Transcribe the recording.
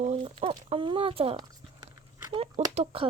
안 맞아. 어? 어떡하지?